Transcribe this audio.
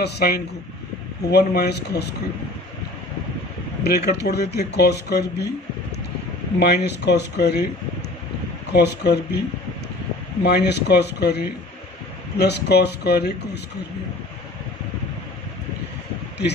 Sign को 1 minus cos square, bracket तोड़ देते हैं, cos square B minus cos square A cos square B minus cos square A plus cos square A cos square B.